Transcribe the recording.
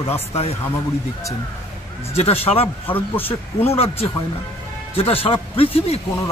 রাস্তায় হামাগুড়ি দিচ্ছেন, যেটা সারা ভারতবর্ষের কোনো রাজ্যে হয় না, যেটা সারা পৃথিবীর কোনো।